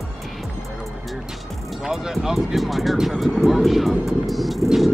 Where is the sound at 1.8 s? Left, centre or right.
Centre.